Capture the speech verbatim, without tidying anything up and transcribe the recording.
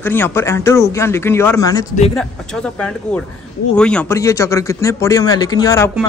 यहाँ पर एंटर हो गया, लेकिन यार मैंने तो देख रहा है अच्छा सा पैंट कोट वो हो यहाँ पर ये चक्कर कितने पड़े हुए हैं। लेकिन यार आपको मैं।